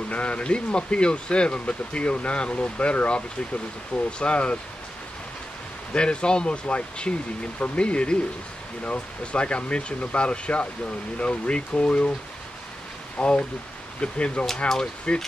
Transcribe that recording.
P09 and even my P07, but the P09 a little better obviously because it's a full size, that it's almost like cheating. And for me it is, you know, it's like I mentioned about a shotgun, you know, recoil all depends on how it fits.